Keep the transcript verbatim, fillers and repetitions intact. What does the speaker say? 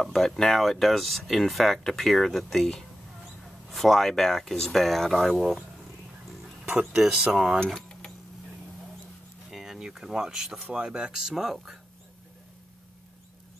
But now it does in fact appear that the flyback is bad. I will put this on and you can watch the flyback smoke.